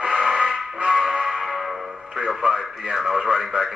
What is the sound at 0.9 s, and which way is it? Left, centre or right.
Music, centre.